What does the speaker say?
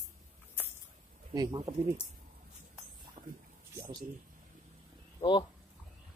Nih, mantap ini. Cakep nih, di arus ini. Tuh.